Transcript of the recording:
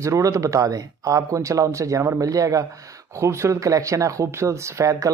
ज़रूरत बता दें, आपको इंशाल्लाह उनसे जानवर मिल जाएगा। खूबसूरत कलेक्शन है, खूबसूरत सफ़ेद कलर।